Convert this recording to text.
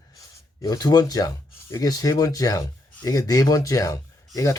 요 두 번째 항, 여기 세 번째 항, 이게 네 번째 항, 얘가.